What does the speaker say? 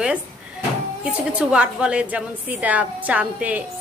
কিছু কিছু ওয়ার্ড বলে, যেমন সিডাপ, চান্তে।